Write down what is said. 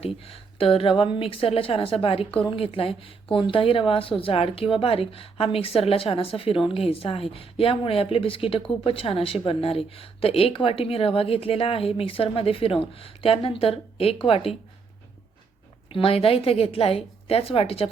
तर रवा मी मिक्सरला छान असा बारीक करून घेतला आहे. कोणताही रवा असो, जाड किंवा बारीक, हा मिक्सरला छान असा फिरवून घ्यायचा आहे. यामुळे आपले बिस्किटं खूपच छान असे बनणार आहे. तर एक वाटी मी रवा घेतलेला आहे मिक्सरमध्ये फिरवून. त्यानंतर एक वाटी मैदा इथे घेतला आहे. त्याच वाटीच्या.